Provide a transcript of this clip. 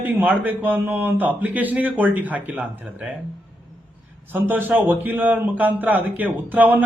ಮಾಡಬೇಕು ಅನ್ನುವಂಥ ಅಪ್ಲಿಕೇಶನ್ಗೆ ಕೋರ್ಟಿಗೆ ಹಾಕಿಲ್ಲ ಅಂತ ಹೇಳಿದ್ರೆ, ಸಂತೋಷ್ ರಾವ್ ವಕೀಲರ ಮುಖಾಂತರ ಅದಕ್ಕೆ ಉತ್ತರವನ್ನ.